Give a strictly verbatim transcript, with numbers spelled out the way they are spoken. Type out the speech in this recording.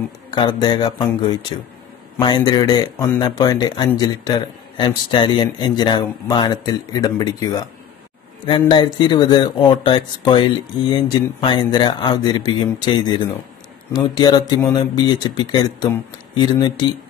കർദേക പങ്കുവച്ചു. മഹീന്ദ്രയുടെ ഒന്ന് പോയിന്റ് അഞ്ച് ലിറ്റർ എം സ്റ്റാലിയൻ എഞ്ചിനാകും വാഹനത്തിൽ ഇടം പിടിക്കുക. രണ്ടായിരത്തി ഇരുപത് ഓട്ടോ എക്സ്പോയിൽ ഈ എഞ്ചിൻ മഹീന്ദ്ര അവതരിപ്പിക്കുകയും ചെയ്തിരുന്നു. നൂറ്റി അറുപത്തിമൂന്ന് B H P കരുത്തും ഇരുന്നൂറ്റി.